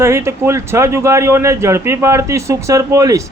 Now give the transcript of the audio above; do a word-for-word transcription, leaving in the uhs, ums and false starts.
સહિત કુલ છ જુગારીઓને ઝડપી પાડતી સુખસર પોલીસ.